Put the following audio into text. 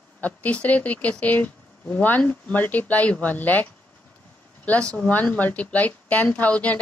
अब तीसरे तरीके से 1 multiply 1 lakh plus 1 multiply 10,000।